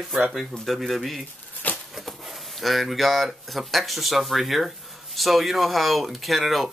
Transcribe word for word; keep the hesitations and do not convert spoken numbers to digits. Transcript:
Wrapping from W W E. And we got some extra stuff right here. So you know how in Canada